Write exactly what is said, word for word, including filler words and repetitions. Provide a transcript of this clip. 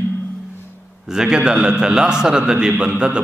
ځکه د الله تعالی سره د دې بنده د.